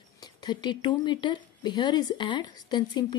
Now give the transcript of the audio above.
32 meter. Here is add, then simply.